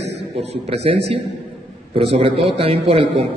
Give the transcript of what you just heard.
Por su presencia, pero sobre todo también por el